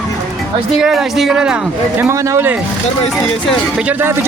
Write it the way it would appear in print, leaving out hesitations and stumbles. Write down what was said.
Oh, sticker na lang, sticker na lang. Yung mga nahuli. Sir, may sticker, sir. Picture tayo, picture.